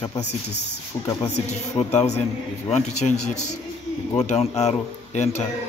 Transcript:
Capacity is full capacity 4000. If you want to change it, you go down arrow, enter.